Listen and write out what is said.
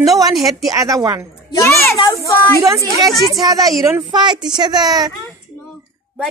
No one hurt the other one. Yes. No You don't scratch each other. You don't fight each other. No.